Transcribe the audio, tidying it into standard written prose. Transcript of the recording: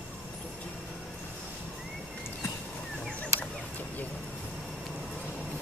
សប្បាយចិត្តយើង។